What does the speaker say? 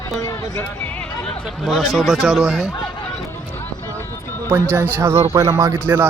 बघा, सौदा चालू आहे. 85,000 रुपयाला मागितलेला.